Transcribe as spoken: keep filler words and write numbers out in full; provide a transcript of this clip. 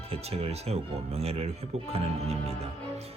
대책을 세우고 명예를 회복하는 운입니다.